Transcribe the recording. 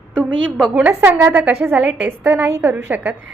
तुम्ही बघूनच सांगा आता कसे झाले, टेस्ट तर नाही करू शकत.